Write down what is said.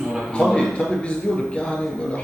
O rakamları? Tabii biz diyorduk ya hani böyle.